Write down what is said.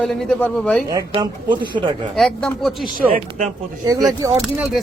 হলে নিতে পারবো ভাই? একদম 2500 টাকা। একদম 2500। একদম 2500। এগুলা কি অরিজিনাল?